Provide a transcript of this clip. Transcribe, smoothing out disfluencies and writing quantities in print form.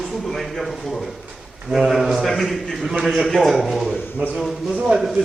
Суду на ім'я прокурора. Дасте мені Імені якого голови? Називайте.